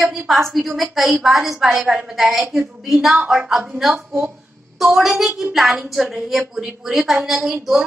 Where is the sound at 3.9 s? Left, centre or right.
Right.